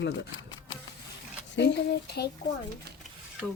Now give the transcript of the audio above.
ഉള്ളത്. I'm gonna take one.